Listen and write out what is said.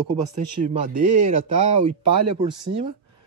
Colocou bastante madeira tal, e palha por cima.